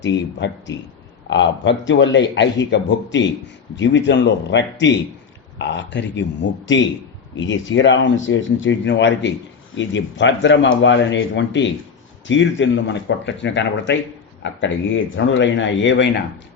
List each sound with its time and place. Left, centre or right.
0.0 s a man's voice: left